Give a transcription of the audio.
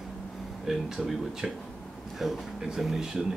And we will check, have examination.